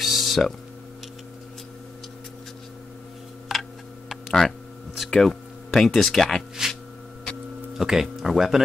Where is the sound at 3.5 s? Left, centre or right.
Centre.